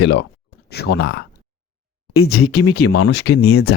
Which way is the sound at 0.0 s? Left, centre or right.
Left.